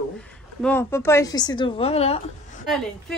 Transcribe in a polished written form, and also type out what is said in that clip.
Bon, papa, il fait ses devoirs là. Allez, fais.